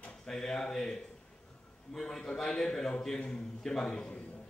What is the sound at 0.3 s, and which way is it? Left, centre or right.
Speech, centre.